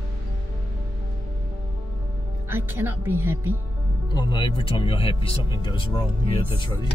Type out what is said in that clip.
I cannot be happy. Oh no, every time you're happy, something goes wrong. Yeah, that's right.